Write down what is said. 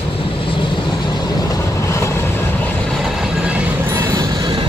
(no speech)